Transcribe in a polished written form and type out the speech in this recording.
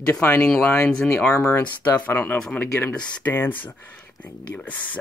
Defining lines in the armor and stuff. I don't know if I'm going to get him to stand, so give it a